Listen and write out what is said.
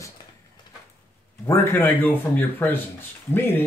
Where can I go from your presence? Meaning,